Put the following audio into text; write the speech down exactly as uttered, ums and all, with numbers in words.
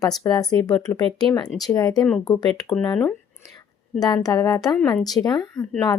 పసుపు రాసి బొట్లు పెట్టి మంచిగా అయితే ముగ్గు పెట్టుకున్నాను. దాని తర్వాత మంచిగా నార్మల్.